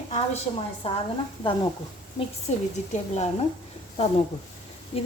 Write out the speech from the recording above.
ആവശ്യമായ സാധനം ഇതാ നോക്കൂ, മിക്സ് വെജിറ്റബിളാണ്. ഇതാ നോക്കൂ. ഇത്.